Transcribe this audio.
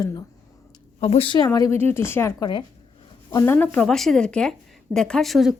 জন্য অবশ্যই আমার এই ভিডিওটি শেয়ার করে অন্যান্য প্রবাসীদেরকে দেখার সুযোগ।